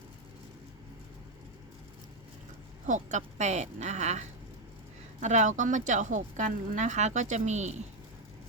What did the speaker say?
6 กับ 8 นะคะ เราก็มาเจาะ 6 กันนะคะ ก็จะมี